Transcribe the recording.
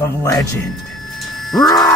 Of legend.